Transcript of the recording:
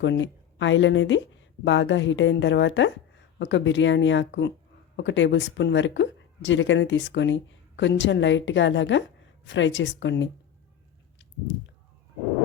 Oil అనేది బాగా heat అయిన తర్వాత ఒక బిర్యానీ ఆకు, ఒక టేబుల్ స్పూన్ వరకు జీలకర్ర తీసుకొని కొంచెం లైట్గా అలాగా ఫ్రై చేసుకోండి.